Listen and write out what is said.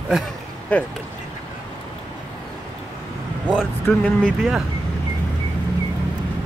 What's drinking me beer?